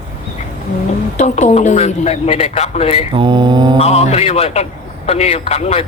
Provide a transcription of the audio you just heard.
อืมตรงๆเลย ไม่ได้กลับเลย อ๋อ เอาตัวนี้ไว้สักตัวนี้กันไว้